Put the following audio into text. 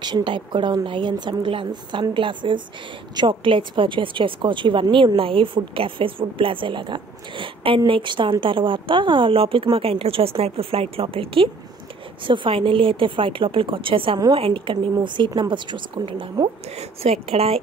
Type కూడా ఉన్నాయి. And sun glasses, chocolates purchase చేసుకోవచ్చు. ఇవన్నీ ఉన్నాయి. Food cafes, food plaza లాగా. అండ్ నెక్స్ట్ దాని తర్వాత లోపలికి మాకు ఎంటర్ చేస్తున్నారు ఇప్పుడు ఫ్లైట్ లోపలికి. సో ఫైనల్లీ అయితే ఫ్లైట్ లోపలికి వచ్చేసాము. అండ్ ఇక్కడ మేము సీట్ నెంబర్స్ చూసుకుంటున్నాము. సో ఎక్కడ